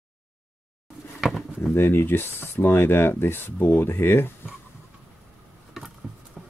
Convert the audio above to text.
And then you just slide out this board here.